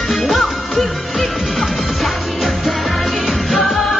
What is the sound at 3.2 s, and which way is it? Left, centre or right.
Music of asia, centre.